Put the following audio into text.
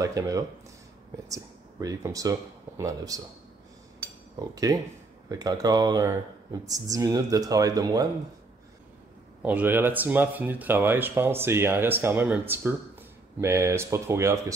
La caméra. Mais tu sais, vous voyez comme ça, on enlève ça. OK. Fait qu'encore un petit 10 minutes de travail de moine. Bon, j'ai relativement fini le travail, je pense, et il en reste quand même un petit peu. Mais c'est pas trop grave que